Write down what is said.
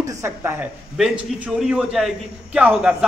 सकता है, बेंच की चोरी हो जाएगी, क्या होगा?